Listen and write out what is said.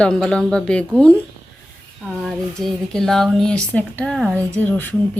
লম্বা লম্বা বেগুন, আর এই যে এদিকে লাউ নিয়ে এসছে একটা, আর এই যে রসুন।